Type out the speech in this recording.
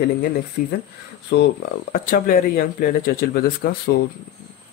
खेलेंगे next season. सो अच्छा player है, यंग प्लेयर है चर्चिल ब्रदर्स का। सो।